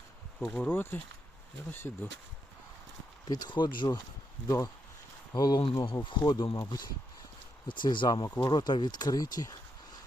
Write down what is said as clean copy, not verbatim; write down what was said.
Повороти. Я ось іду. Підходжу до головного входу, мабуть, у цей замок. Ворота відкриті.